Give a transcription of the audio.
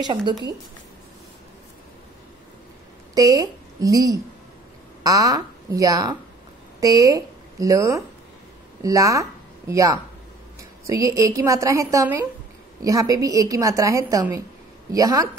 शब्दों की। ते ली आ या ते ल ला या। तो ये एक ही मात्रा है त में, यहाँ पे भी एक ही मात्रा है त में। यहाँ।